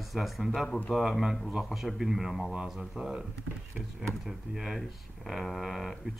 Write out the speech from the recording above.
Əslində burada mən uzaqlaşa bilmirəm hal-hazırda. Enter deyək. 3.